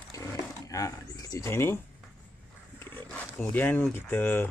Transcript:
Okey, jadi kecil macam ini. Okey, kemudian kita